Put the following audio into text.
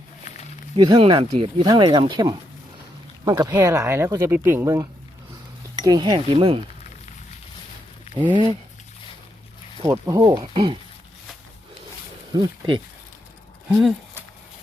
อยู่ทั้งน้ำจืด อยู่ทั้งในน้ำเค็ม มันก็แพร่หลายแล้ว ก็จะไปปิ้งเบิ่ง เก่งแฮงติมึง เอ๊ะ โพดโพ พี่ เฮ้ย